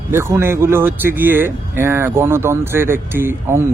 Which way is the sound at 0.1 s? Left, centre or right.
Centre.